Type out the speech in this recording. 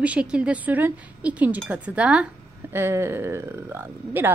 Bir şekilde sürün. İkinci katı da biraz.